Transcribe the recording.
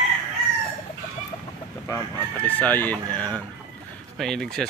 Ito pa mga talisayin yan. Mahilig siya.